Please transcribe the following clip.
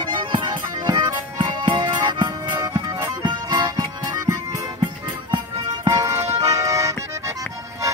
(no speech)